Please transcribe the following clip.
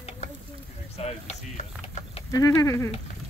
He's excited to see you.